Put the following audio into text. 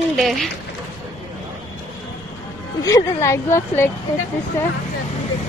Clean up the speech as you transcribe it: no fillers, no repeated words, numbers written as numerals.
এখানে লাইটগুলো ফ্লেক্ট করতেছে।